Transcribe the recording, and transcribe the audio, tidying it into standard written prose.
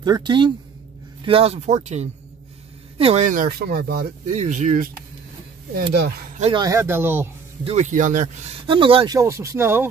13? 2014. Anyway, in there somewhere about it. It was used. And I know I had that little doohickey on there. I'm gonna go out and shovel some snow.